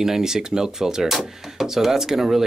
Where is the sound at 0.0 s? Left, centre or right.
Centre.